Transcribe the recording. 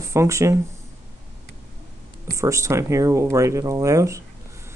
Function. The first time here, we'll write it all out.